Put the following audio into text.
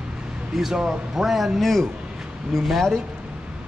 These are brand new pneumatic.